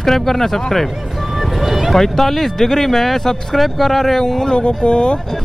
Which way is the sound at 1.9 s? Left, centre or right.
Centre.